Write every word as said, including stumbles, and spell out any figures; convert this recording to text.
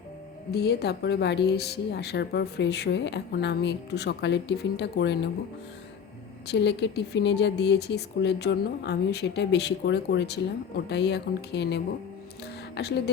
দিয়ে তারপরে বাড়ি এসেছি। আসার পর ফ্রেশ হয়ে এখন আমি একটু সকালের টিফিনটা করে নেব। ছেলেকে টিফিনে যা দিয়েছি স্কুলের জন্য, আমিও সেটাই বেশি করে করেছিলাম, ওটাই এখন খেয়ে নেব। আসলে।